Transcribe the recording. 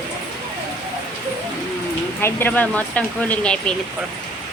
హైదరాబాద్ మొత్తం కూలింగ్ అయిపోయింది ఇప్పుడు.